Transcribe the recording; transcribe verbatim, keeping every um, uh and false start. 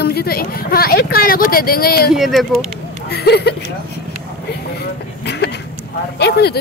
मुझे तो एक, हाँ एक काना को दे देंगे ये। ये देखो। एक को दे दो।